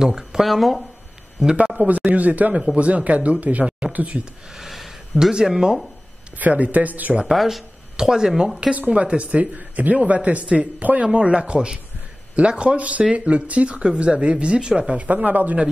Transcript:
Donc, premièrement, ne pas proposer une newsletter, mais proposer un cadeau téléchargeable tout de suite. Deuxièmement, faire des tests sur la page. Troisièmement, qu'est-ce qu'on va tester? Eh bien, on va tester premièrement l'accroche. L'accroche, c'est le titre que vous avez visible sur la page, pas dans la barre du navigateur.